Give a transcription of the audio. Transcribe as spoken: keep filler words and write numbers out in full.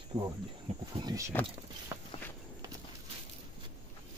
Nikufundishe.